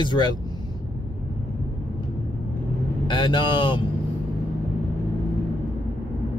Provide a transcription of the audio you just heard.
Israel. And